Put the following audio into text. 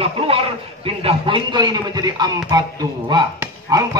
Keluar, pindah poin kali ini menjadi 4-2.